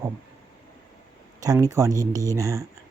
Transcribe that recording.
ผม ช่างนิกรยินดีนะฮะ